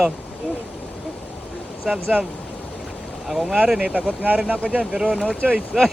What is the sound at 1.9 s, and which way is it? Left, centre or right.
Speech, right.